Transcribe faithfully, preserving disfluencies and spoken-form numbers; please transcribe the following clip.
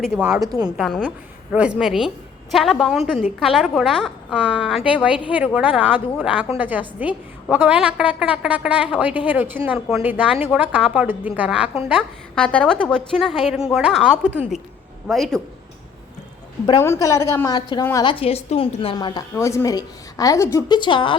ఇది వాడుతూ ఉంటాను. రోజ్మెరీ చాలా బాగుంటుంది. కలర్ కూడా అంటే వైట్ హెయిర్ కూడా రాదు, రాకుండా చేస్తుంది. ఒకవేళ అక్కడక్కడ అక్కడక్కడ వైట్ హెయిర్ వచ్చిందనుకోండి, దాన్ని కూడా కాపాడుద్ది, ఇంకా రాకుండా. ఆ తర్వాత వచ్చిన హెయిర్ని కూడా ఆపుతుంది, వైటు బ్రౌన్ కలర్గా మార్చడం అలా చేస్తూ ఉంటుంది అనమాట రోజ్మెరీ. అలాగే జుట్టు చాలా.